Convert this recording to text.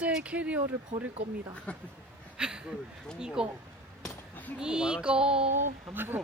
제 캐리어를 버릴 겁니다. 이거. 이거. 함부로.